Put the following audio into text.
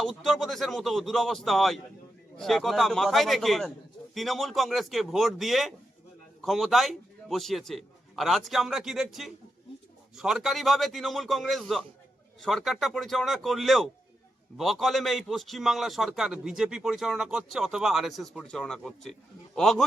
উত্তরপ্রদেশের মতো দুরবস্থা হয়, সে কথা মাথায় রেখে তৃণমূল কংগ্রেসকে ভোট দিয়ে ক্ষমতায় বসিয়েছে। আর আজকে আমরা কি দেখছি? সরকারিভাবে তৃণমূল কংগ্রেস সরকারটা পরিচালনা করলেও বকলমে এই পশ্চিমবাংলা সরকার বিজেপি পরিচালনা করছে অথবা আরএসএস পরিচালনা করছে।